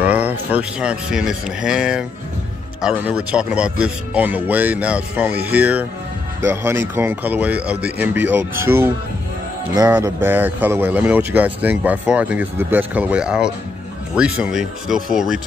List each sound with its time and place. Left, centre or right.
0.0 s speech: centre